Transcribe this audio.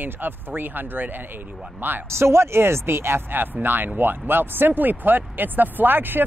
Of 381 miles. So what is the FF91? Well, simply put, it's the flagship